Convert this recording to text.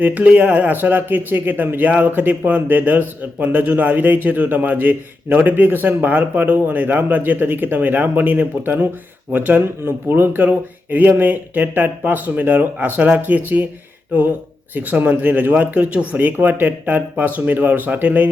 એટલે આશા રાખીએ છીએ કે તમે જે આ વખતે પણ 10-15 જૂન આવી રહી છે, તો તમારે જે નોટિફિકેશન બહાર પાડો અને રામ રાજ્ય તરીકે તમે રામ બનીને પોતાનું વચનનું પૂર્ણ કરો, એવી અમે TET TAT pass ઉમેદવારો આશા રાખીએ છીએ. તો શિક્ષણ મંત્રીની રજૂઆત કરું છું ફરી એકવાર TET TAT pass ઉમેદવારો સાથે લઈને.